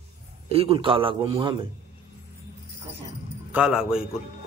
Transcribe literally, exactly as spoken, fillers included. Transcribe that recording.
ई कुल का लागबा मुहा में? का लागबा ई कुल?